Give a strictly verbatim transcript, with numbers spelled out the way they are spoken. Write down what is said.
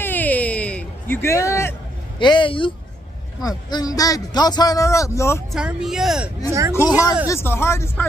Hey, you good? Yeah, you. Baby, go turn her up, yo. Turn me up. Turn me cool heart, up. This the hardest person.